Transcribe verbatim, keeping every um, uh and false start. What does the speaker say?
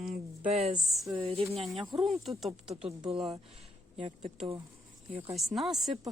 Без рівняння ґрунту, тобто тут була якби то якась насип.